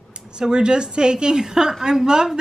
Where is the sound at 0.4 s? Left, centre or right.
Right.